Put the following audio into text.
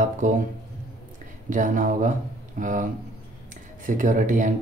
आपको जाना होगा सिक्योरिटी एंड।